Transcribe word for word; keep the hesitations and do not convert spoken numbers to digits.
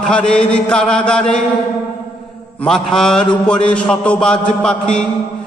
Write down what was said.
আধারের কারাগারে মাথার উপরে শতবাজ পাখি।